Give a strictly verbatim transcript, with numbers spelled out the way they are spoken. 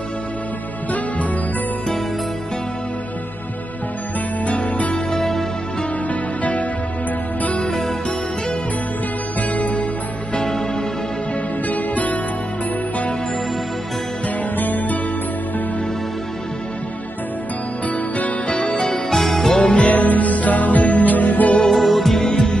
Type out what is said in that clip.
Comienza un nuevo día.